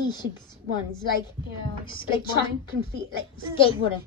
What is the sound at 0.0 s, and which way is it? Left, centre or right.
Speech, centre.